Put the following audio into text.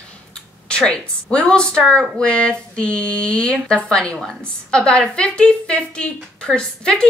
Traits. We will start with the funny ones. About a 50-50